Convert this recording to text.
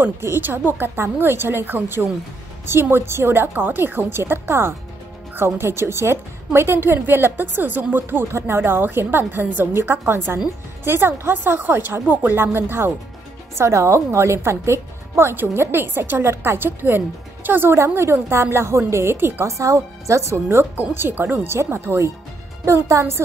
Hồn kỹ trói buộc cả 8 người treo lên không trung, chỉ một chiêu đã có thể khống chế tất cả. Không thể chịu chết, mấy tên thuyền viên lập tức sử dụng một thủ thuật nào đó khiến bản thân giống như các con rắn, dễ dàng thoát ra khỏi trói buộc của Lam Ngân Thảo. Sau đó ngó lên phản kích, bọn chúng nhất định sẽ cho lật cả chiếc thuyền. Cho dù đám người Đường Tam là hồn đế thì có sao, rớt xuống nước cũng chỉ có đường chết mà thôi. Đường Tam sử